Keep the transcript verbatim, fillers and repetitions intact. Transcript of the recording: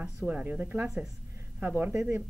Su horario de clases. Favor de.